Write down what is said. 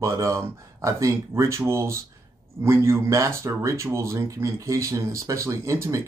But I think rituals, when you master rituals in communication, especially intimate